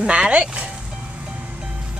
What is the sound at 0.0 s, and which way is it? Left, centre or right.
Speech, right.